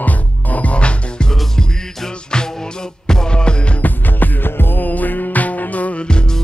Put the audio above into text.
'Cause we just wanna party with you. All we wanna do.